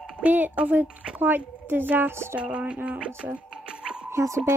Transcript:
Bit of a quite disaster right now, so he has a bit.